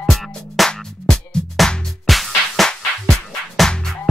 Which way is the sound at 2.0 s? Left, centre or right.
Centre.